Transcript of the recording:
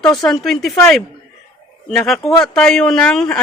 2025, nakakuha tayo ng